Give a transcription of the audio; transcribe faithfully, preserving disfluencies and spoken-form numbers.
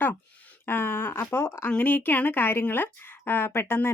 കേട്ടോ. അപ്പോൾ അങ്ങനെയൊക്കെയാണ് കാര്യങ്ങൾ. പെട്ടെന്ന്.